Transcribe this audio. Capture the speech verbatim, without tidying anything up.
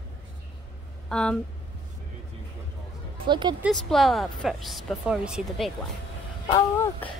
Um, look at this blow up first before we see the big one. Oh, look.